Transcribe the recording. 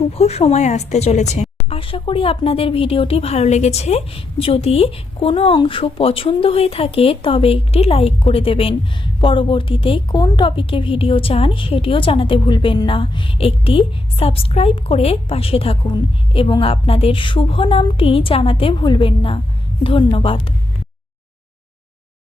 শুভ সময় আসতে চলেছে। আশা করি আপনাদের ভিডিওটি ভালো লেগেছে। যদি কোনো অংশ পছন্দ হয়ে থাকে তবে একটি লাইক করে দেবেন। পরবর্তীতে কোন টপিকে ভিডিও চান সেটিও জানাতে ভুলবেন না। একটি সাবস্ক্রাইব করে পাশে থাকুন এবং আপনাদের শুভ নামটি জানাতে ভুলবেন না। ধন্যবাদ।